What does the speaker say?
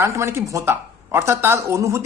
মানে কি? ভোঁতা, অর্থাৎ তার অনুভূতি।